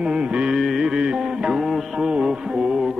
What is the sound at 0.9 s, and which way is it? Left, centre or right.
Music, right.